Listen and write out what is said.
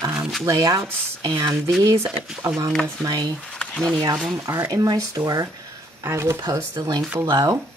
layouts, and these, along with my mini album, are in my store. I will post the link below.